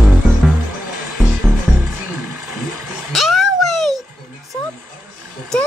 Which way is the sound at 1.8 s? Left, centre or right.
Centre.